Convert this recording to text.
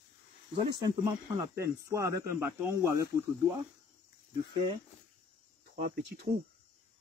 Vous allez simplement prendre la peine, soit avec un bâton ou avec votre doigt, de faire trois petits trous.